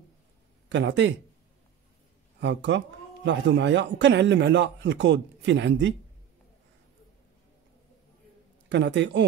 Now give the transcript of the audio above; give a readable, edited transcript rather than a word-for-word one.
كنعطيه هكا، لاحظوا معايا، وكنعلم على الكود فين عندي، كنعطيه.